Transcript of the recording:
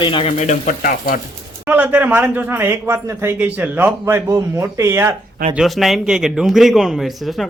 નાખે મેડમ ફટાફટ. અત્યારે મારે જોશના એક વાત ને થઈ ગઈ છે લપ ભાઈ બહુ મોટી યાર. અને જોશના એમ કહે કે ડુંગળી કોણ મેળશે? જોશના.